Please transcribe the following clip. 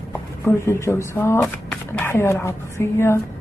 برج الجوزاء، الحياة العاطفية.